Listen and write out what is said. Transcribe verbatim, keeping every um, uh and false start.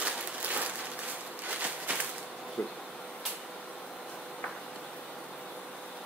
Goed.